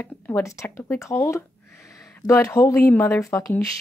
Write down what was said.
what it's technically called. But holy motherfucking